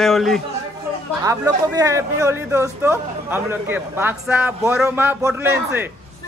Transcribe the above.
होली। आप लोग को भी हैप्पी होली दोस्तों। हम लोग के बाक्सा बोरोमा बोडोलैंड से।